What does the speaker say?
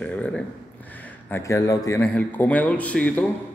Chévere. Aquí al lado tienes el comedorcito.